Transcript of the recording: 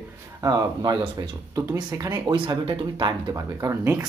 9-10 পেয়েছো, তো তুমি সেখানে ওই সাবজেক্টটায় তুমি টাইম দিতে পারবে, কারণ নেক্সট।